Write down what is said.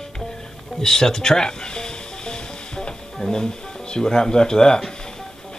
Just set the trap and then see what happens after that.